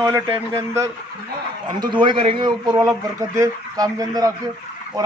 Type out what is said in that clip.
वाले टाइम के अंदर हम तो दुआ ही करेंगे ऊपर वाला बरकत दे काम के अंदर आके। और।